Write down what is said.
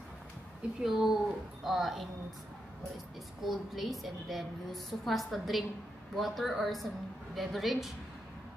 If you in what is this cold place and then you so fast to drink water or some beverage.